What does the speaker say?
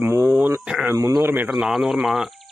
300 metre 400.